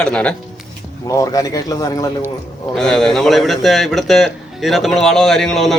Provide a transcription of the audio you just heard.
നമ്മൾ ഓർഗാനിക് ആയിട്ടുള്ള സാധനങ്ങളെല്ലാം. അതെ അതെ, നമ്മൾ ഇവിടുത്തെ ഇതിനകത്ത് നമ്മൾ വളമോ കാര്യങ്ങളോ ഒന്നും.